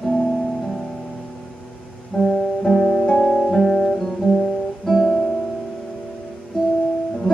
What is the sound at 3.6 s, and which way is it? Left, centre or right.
Guitar, centre.